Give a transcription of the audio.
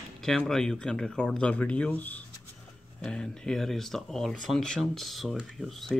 Camera, you can record the videos, and here is the all functions. So if you see